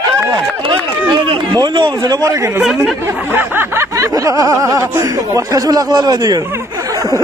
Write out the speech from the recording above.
Мойнуңуз эле бар экен сиздин. Башкача эле кыла албайт экен.